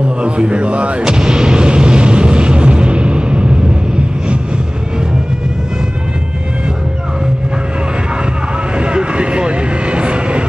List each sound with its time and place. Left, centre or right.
0.2 s speech: right
1.0 s artillery fire: right
8.7 s vehicle: right